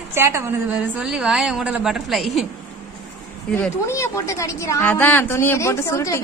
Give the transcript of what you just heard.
சேட்டை பண்ணுது பாரு, சொல்லி வாய மூடல பட்டர்ஃப்ளை. இது துணியை போட்டு கடிக்கிறான். அதான் துணியை போட்டு சுருட்டி.